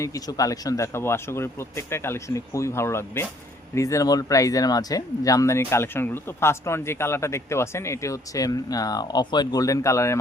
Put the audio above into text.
কিছু কালেকশন দেখাবো। আশা করি প্রত্যেকটা কালেকশনই খুবই ভালো লাগবে, রিজনেবল প্রাইসের মাঝে জামদানির কালেকশনগুলো। তো ফার্স্ট ওয়ান যে কালারটা দেখতে পাচ্ছেন, এটি হচ্ছে off white golden কালারের।